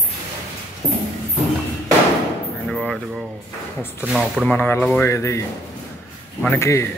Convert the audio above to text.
ఇదిగో ఇదిగో వస్తున్నాం. ఇప్పుడు మనం వెళ్ళబోయేది మనకి.